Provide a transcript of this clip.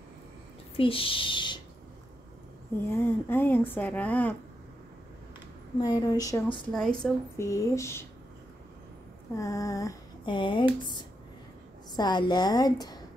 Fish. Ayan. Ay, ang sarap. Mayroon siyang slice of fish, eggs, salad.